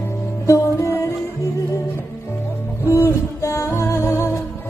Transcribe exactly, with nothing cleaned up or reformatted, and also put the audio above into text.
노래를 부른다.